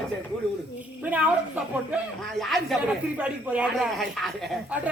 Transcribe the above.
சரி, விடு விடு. பின்ன அவருக்கு சப்போர்ட். யாரு சப்போர்ட்? திருப்பி அடிக்க போறியா? யாரு?